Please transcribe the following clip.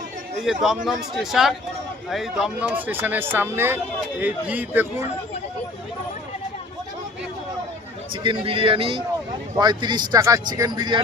এই যে দমদম স্টেশন, এই দমদম স্টেশনের সামনে এই ভিড় দেখুন। চিকেন বিরিয়ানি 35 টাকার চিকেন বিরিয়ানি।